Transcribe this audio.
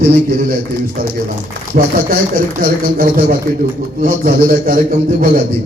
त्यांनी केलेला आहे 23 तारखेला. तू आता काय कार्यक्रम करताय बाकी ठेवतो, तुझाच झालेला आहे कार्यक्रम, ते बघ आधी.